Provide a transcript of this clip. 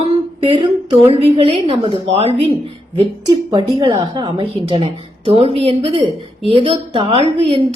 பெரும் தோல்விகளே நமது வாழ்வின் வெற்றி படிகளாக அமைகின்றன. தோல்வி என்பது ஏதோ தாழ்வு என்று.